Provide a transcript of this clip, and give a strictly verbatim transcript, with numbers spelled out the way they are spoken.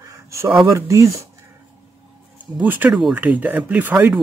So our these boosted voltage, the amplified